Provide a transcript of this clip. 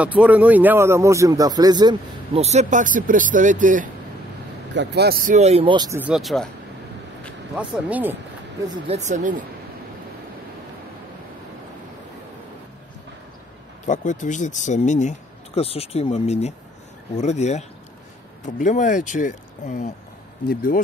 Затворено и няма да можем да влезем, но все пак си представете каква сила и мощ излъчва. Това са мини. Тези двете са мини. Това, което виждате, са мини. Тук също има мини. Оръдия. Проблема е, че не било